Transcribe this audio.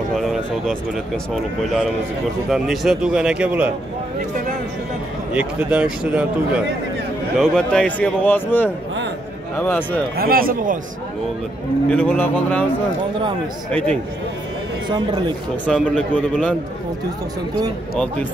Mana savdosi bo'layotgan sog'liq qo'ylarimizni ko'rsatamiz. Nechtadan tug'gan aka bular? Ikkitadan, uchtadan. Ikkitadan, uchtadan tug'gan. Navbatdagisiga bo'g'ozmi? Ha. Hammasi. Hammasi bo'g'oz. Bo'ldi. Telefonlar qoldiramizmi? Qoldiramiz. Ayting. 91lik. 91lik kodi bilan 694 600.